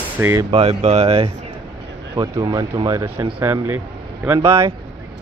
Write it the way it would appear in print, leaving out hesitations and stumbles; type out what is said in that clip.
Say bye bye for 2 months to my Russian family. Even bye.